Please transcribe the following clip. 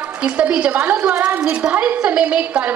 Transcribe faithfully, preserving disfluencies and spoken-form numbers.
कि सभी जवानों द्वारा निर्धारित समय में कार्रवाई।